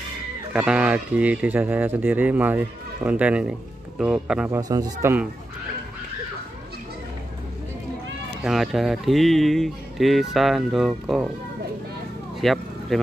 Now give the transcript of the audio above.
Karena di desa saya sendiri masih konten ini untuk karnaval sound system yang ada di Desa Ndoko. Siap, terima.